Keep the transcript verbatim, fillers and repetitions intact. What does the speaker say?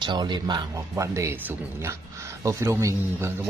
Cho lên mạng hoặc bạn để dùng nhá. Ở video mình vừa.